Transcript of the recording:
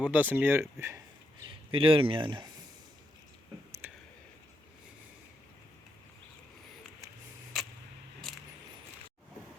Buradasın bir yer biliyorum yani.